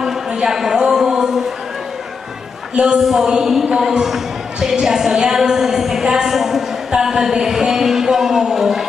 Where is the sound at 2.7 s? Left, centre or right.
Right.